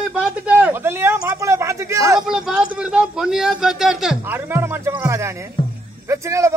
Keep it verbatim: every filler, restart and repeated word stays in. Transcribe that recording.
பார்த்துட்டு முதல்லயே மாப்பிள்ளை பார்த்துட்டு மாப்பிள்ளை பார்த்துட்டு தான் பொண்ணையே பெத்தெடுத்தேன். அருமையான மனுஷன் மகாராஜா நீ. பிரச்சனையில.